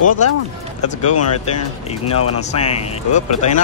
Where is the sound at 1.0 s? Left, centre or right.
Left.